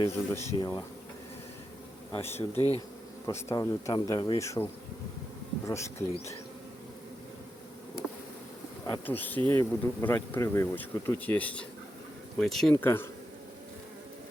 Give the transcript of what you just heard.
Досіяла. А сюди поставлю там, де вийшов розквіт. А тут з цієї буду брати прививочку. Тут є личинка.